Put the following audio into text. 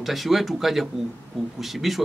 Utashi wetu ukaja kushibishwa.